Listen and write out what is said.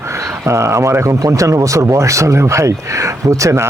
আমার এখন 55 বছর বয়স চলে ভাই, বুঝছেন?